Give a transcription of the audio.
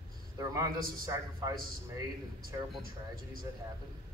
They remind us of sacrifices made and the terrible tragedies that happened.